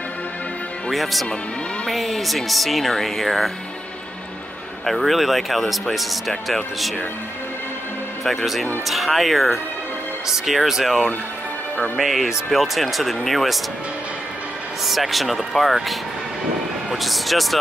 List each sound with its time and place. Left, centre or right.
0.9 s speech: centre
4.8 s speech: centre
8.2 s speech: centre
8.8 s speech: centre
12.0 s speech: centre
14.9 s speech: centre